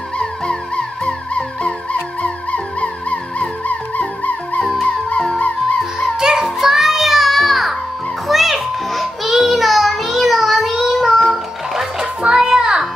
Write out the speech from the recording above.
There's fire! Quick! Nino, Nino, Nino! What's the fire?